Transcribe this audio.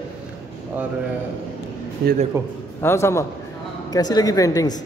और ये देखो, हाँ उसामा कैसी लगी पेंटिंग्स?